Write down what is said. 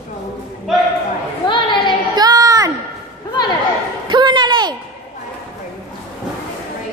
Come on, Ellie. Go on. Come on, Ellie. Come on, Ellie.